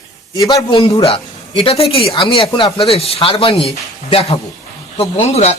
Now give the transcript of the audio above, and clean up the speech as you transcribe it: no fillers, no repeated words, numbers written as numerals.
এবার বন্ধুরা, এটা থেকেই আমি এখন আপনাদের সার বানিয়ে দেখাবো। তো বন্ধুরা,